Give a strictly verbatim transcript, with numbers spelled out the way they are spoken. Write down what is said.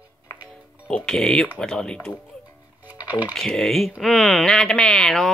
Okay, what are they doing? Okay. Mm, not the man.